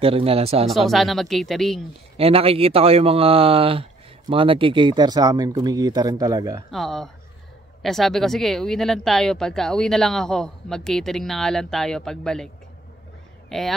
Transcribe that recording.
Catering na lang sana kami. Gusto ko sana mag-catering. Eh nakikita ko yung mga nagki-cater sa amin, kumikita rin talaga. Oo. Kaya sabi ko, sige, uwi na lang tayo. Pagka uwi na lang ako, mag-catering na nga lang tayo pagbalik. Eh,